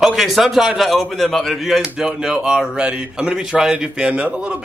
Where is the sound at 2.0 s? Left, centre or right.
Centre.